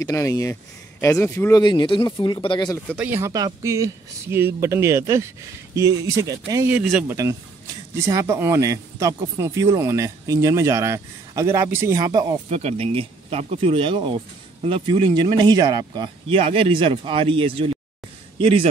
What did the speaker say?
कितना नहीं है। As a fuel का गेज नहीं है तो इसमें फ्यूल का पता कैसे लगता था, यहाँ पे आपके ये बटन दिया जाता है, ये इसे कहते हैं ये रिजर्व बटन, जिसे यहाँ पे ऑन है तो आपका फ्यूल ऑन है, इंजन में जा रहा है। अगर आप इसे यहाँ पे ऑफ पे कर देंगे तो आपका फ्यूल हो जाएगा ऑफ, मतलब फ्यूल इंजन में नहीं जा रहा आपका। ये आ गया रिजर्व, RES जो ये रिजर्व।